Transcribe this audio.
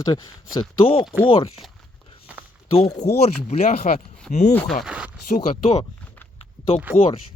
Все, то корч. То корч, бляха, муха, сука, то корч.